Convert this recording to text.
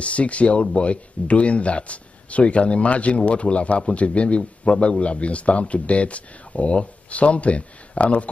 6-year-old boy doing that. So you can imagine what will have happened to him. Maybe probably will have been stamped to death or something. And of